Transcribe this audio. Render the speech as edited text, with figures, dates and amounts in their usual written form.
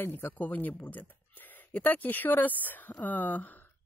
Никакого не будет. Итак, еще раз.